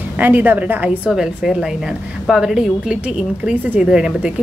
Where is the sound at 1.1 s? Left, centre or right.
Centre.